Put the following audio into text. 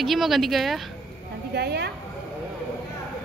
Lagi mau ganti gaya? Ganti gaya.